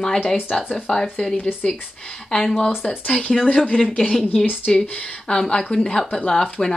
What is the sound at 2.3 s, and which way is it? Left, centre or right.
Speech, left.